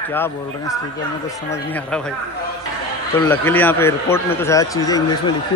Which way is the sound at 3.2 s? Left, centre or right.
Centre.